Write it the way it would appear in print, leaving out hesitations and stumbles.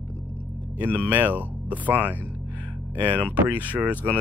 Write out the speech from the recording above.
in the mail, the fine, and I'm pretty sure it's going to